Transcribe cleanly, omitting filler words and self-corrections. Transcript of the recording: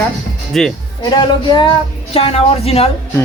জি। এটা হলো গিয়া চায়না অরিজিনাল।